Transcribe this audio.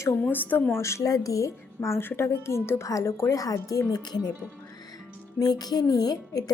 সমস্ত মশলা দিয়ে মাংসটাকে কিন্তু ভালো করে হাত দিয়ে মেখে নেব। মেখে নিয়ে এটা।